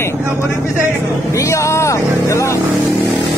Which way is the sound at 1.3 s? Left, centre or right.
Left.